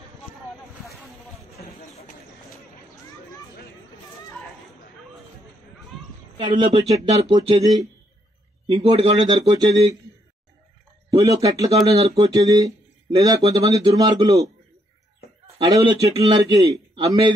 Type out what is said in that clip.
అడవిలో పోయి చెట్టు నరుక్కొచ్చేది, ఇంకోటి కావాలంటే నరుక్కొచ్చేది, పొయ్యిలో కట్టలు కావాలంటే నరుక్కొచ్చేది, లేదా కొంతమంది దుర్మార్గులు అడవిలో చెట్లు నరికి అమ్మేది.